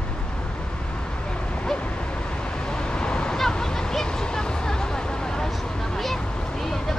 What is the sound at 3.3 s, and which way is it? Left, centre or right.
Hubbub, centre.